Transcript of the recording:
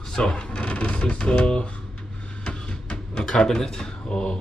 So this is a cabinet or